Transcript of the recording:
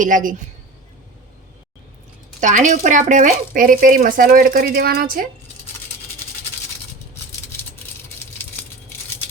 લાગી. તો આની ઉપર આપણે હવે પેરી પેરી મસાલો એડ કરી દેવાનો છે.